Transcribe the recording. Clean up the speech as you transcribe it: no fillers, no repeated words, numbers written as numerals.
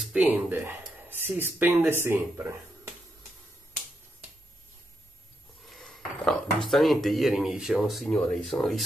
Spende, si spende sempre. Però giustamente ieri mi diceva un signore, sono i